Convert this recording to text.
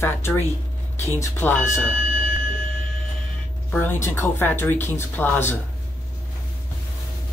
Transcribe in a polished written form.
Factory, Kings Plaza. Burlington Coat Factory, Kings Plaza.